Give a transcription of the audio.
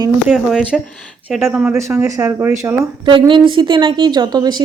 মেনুতে হয়েছে সেটা তোমাদের সঙ্গে শেয়ার করি, চলো। প্রেগনেন্সিতে নাকি যত বেশি